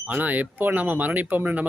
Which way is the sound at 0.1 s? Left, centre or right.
Right.